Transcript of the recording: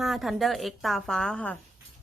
Thunder X ตาฟ้าค่ะ